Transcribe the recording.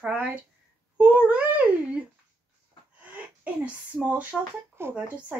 Cried, "Hooray!" In a small sheltered covert of